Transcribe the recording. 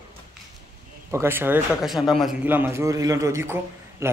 Pakashaweka kashaandaa mazingira mazuri. Hilo ndio jiko la.